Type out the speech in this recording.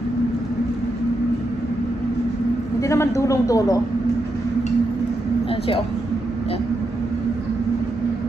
Hindi naman dulong-dulo. Ayan siya, oh. Ayan.